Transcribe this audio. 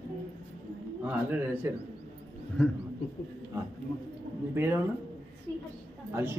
Already వేసారు. మీ పేరేమన్నా? హర్షి.